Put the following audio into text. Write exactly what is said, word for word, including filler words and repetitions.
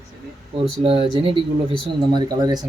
ஒரு சில ஜெனட்டிக் உள்ள ஃபிஷ்ஷும் இந்த மாதிரி கலரேஷன்.